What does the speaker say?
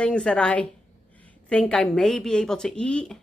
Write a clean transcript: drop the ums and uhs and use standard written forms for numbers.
Things that I think I may be able to eat.